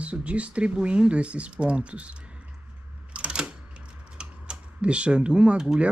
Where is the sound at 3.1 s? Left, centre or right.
Right.